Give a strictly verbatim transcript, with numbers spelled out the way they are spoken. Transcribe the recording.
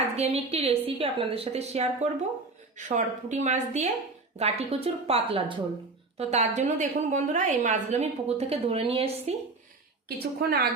আজকে আমি একটি রেসিপি আপনাদের সাথে শেয়ার করব, সরপুঁটি মাছ দিয়ে গাটি কচুর পাতলা ঝোল। তো তার জন্য দেখুন বন্ধুরা, এই মাছগুলো আমি পুকুর থেকে ধরে নিয়ে এসেছি কিছুক্ষণ আগে।